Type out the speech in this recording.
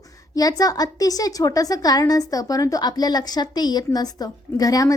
याचं अतिशय छोटंसं कारण असतं, परंतु आपल्या लक्षात ते येत नसतं. घरामध्ये.